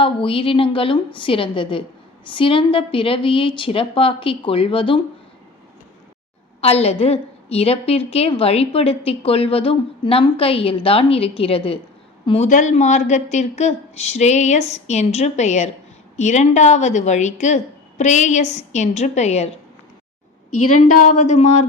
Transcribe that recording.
உயிரினங்களும் சிறந்தது. சிறந்த பிறவியைச் சிறப்பாக்கிக் கொள்வதும் அல்லது இறப்பிற்கே வழிப்படுத்திக் கொள்வதும் நம் கையில்தான் இருக்கிறது. முதல் மார்க்கத்திற்கு ஸ்ரேயஸ் என்று பெயர். இரண்டாவது வழிக்கு பிரேயஸ் என்று பெயர். இரண்டாவது.